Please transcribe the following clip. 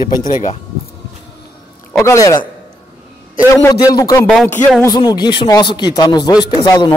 Para entregar. Ó, galera, é o modelo do cambão que eu uso no guincho nosso aqui, tá? Nos dois pesados.